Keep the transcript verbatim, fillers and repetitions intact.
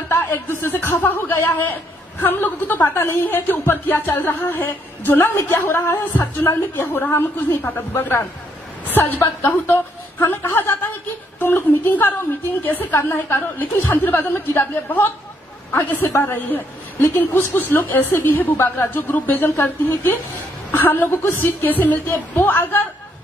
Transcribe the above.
एक दूसरे से खफा हो गया है। हम लोगों को तो पता नहीं है कि ऊपर क्या चल रहा है, जोनल में क्या हो रहा है, सब जोनल में क्या हो रहा है, हमें कुछ नहीं पता। बुबागरा, सच बात कहूँ तो हमें कहा जाता है कि तुम लोग मीटिंग करो, मीटिंग कैसे करना है करो, लेकिन शांति बाजार में टी डब्ल्यू बहुत आगे से बढ़ रही है। लेकिन कुछ कुछ लोग ऐसे भी है बुबागरा जो ग्रुप बेजन करती है कि हम लोगों को सीट कैसे मिलती है। वो अगर।